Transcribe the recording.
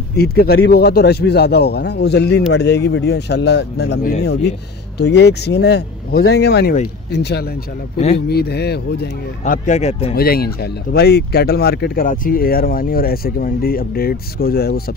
ईद के करीब होगा तो रश भी ज़्यादा होगा ना, वो जल्दी निपट जाएगी वीडियो इंशाल्लाह, इतना लंबी नहीं होगी। तो ये एक सीन है, हो जाएंगे मानी भाई? इंशाल्लाह इंशाल्लाह, पूरी उम्मीद है हो जाएंगे। आप क्या कहते हैं? हो जाएंगे इंशाल्लाह। तो भाई cattle market Karachi AR मानी और SAK मंडी अपडेट्स को जो है वो।